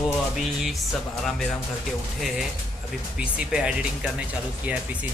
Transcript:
तो अभी सब आराम विराम करके उठे हैं। अभी पीसी पे एडिटिंग करने चालू किया है। पीसी।